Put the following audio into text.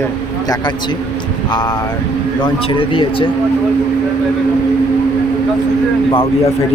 দেখাচ্ছি। আর লঞ্চ ছেড়ে দিয়েছে বাউরিয়া ফেরি।